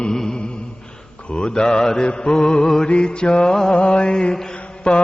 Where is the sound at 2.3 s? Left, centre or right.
Centre.